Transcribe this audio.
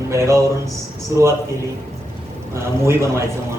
बेळगाववरून सुरुवात केली मूवी बनवायचं म्हणून.